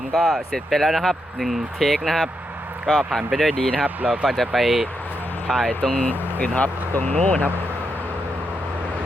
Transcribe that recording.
ก็เสร็จไปแล้วนะครับหนึ่งเทคนะครับ ก็ผ่านไปด้วยดีนะครับ เราก็จะไป ถ่ายตรงอื่นครับ ตรงนู้นครับ